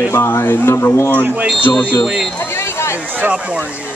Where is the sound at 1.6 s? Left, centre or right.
Left.